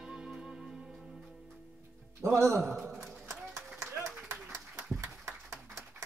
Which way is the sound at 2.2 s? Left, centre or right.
Right.